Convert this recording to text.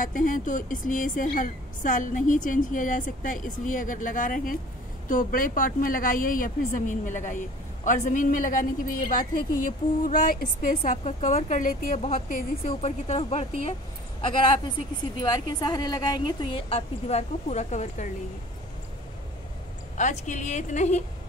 आते हैं, तो इसलिए इसे हर साल नहीं चेंज किया जा सकता। इसलिए अगर लगा रहे हैं तो बड़े पॉट में लगाइए या फिर ज़मीन में लगाइए। और ज़मीन में लगाने की भी ये बात है कि ये पूरा स्पेस आपका कवर कर लेती है, बहुत तेज़ी से ऊपर की तरफ बढ़ती है। अगर आप इसे किसी दीवार के सहारे लगाएंगे तो ये आपकी दीवार को पूरा कवर कर लेगी। आज के लिए इतना ही।